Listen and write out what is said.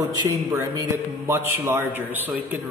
Chamber, I made it much larger so it can